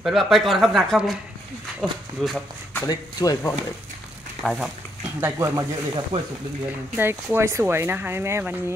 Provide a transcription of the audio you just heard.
เป็นว่าไปก่อนครับหนักครับผม โอ้ดูครับตัวเล็กช่วยพ่อด้วย ไปครับ ได้กล้วยมาเยอะเลยครับกล้วยสุกเหลือง ได้กล้วยสวยนะคะแม่วันนี้